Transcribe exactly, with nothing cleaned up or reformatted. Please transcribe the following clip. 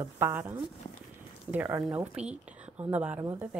The bottom, there are no feet on the bottom of the